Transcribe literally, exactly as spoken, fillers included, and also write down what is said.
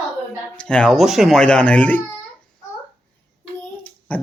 হ্যাঁ, অবশ্যই ময়দা আনহেলদি।